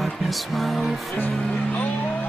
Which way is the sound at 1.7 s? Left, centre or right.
Left.